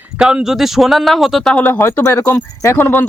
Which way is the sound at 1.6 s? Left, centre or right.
Left.